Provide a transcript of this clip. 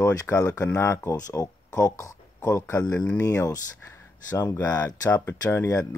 George Kalokonakos or Kolokinios, some guy, top attorney at